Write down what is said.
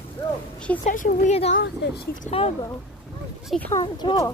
She's such a weird artist. She's terrible. She can't draw.